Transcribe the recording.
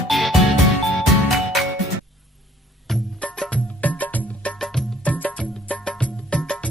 (no speech)